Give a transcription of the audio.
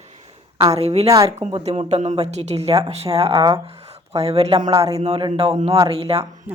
അറിവിലാർക്കും ബുദ്ധിമുട്ടൊന്നും പറ്റിയിട്ടില്ല. പക്ഷേ ആ പോയവരിൽ നമ്മൾ അറിയുന്നവരുണ്ടോ ഒന്നും അറിയില്ല.